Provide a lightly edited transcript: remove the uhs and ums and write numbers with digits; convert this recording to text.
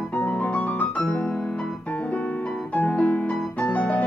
(no speech)